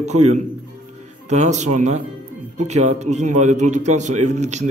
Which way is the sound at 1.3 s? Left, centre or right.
Right.